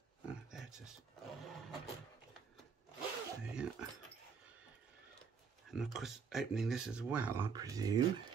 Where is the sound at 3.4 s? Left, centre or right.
Centre.